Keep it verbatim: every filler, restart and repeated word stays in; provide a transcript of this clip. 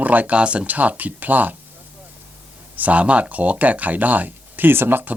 รายการสัญชาติผิดพลาด สามารถขอแก้ไขได้ที่สำนักทะ